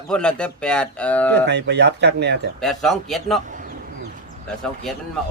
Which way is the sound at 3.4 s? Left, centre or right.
Right.